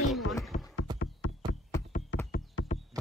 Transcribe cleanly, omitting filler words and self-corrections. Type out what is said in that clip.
One.